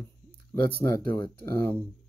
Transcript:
Let's not do it.